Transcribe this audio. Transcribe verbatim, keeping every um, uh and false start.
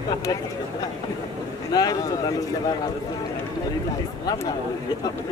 नहीं।